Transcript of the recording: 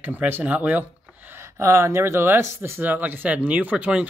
Compression Hot Wheel. Nevertheless, this is, like I said, new for 2020.